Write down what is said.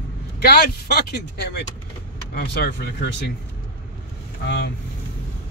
God fucking damn it. I'm sorry for the cursing.